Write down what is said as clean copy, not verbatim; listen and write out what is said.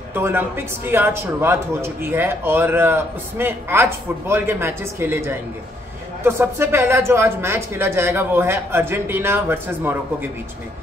तो ओलंपिक्स की आज शुरुआत हो चुकी है और उसमें आज फुटबॉल के मैचेस खेले जाएंगे। तो सबसे पहला जो आज मैच खेला जाएगा वो है अर्जेंटीना वर्सेस मोरक्को के बीच में।